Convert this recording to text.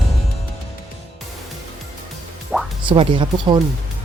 สวัสดีครับทุกคน